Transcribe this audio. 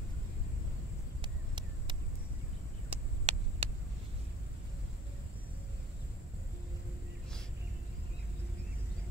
(no speech)